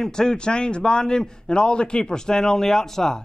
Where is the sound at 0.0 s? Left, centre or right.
Centre.